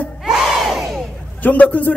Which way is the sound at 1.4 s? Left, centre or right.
Left.